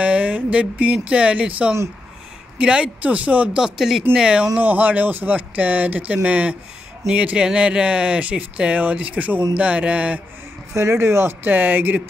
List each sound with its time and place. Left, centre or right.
0.0 s speech: right
3.6 s speech: centre
4.6 s speech: right
10.7 s speech: right
11.4 s speech: right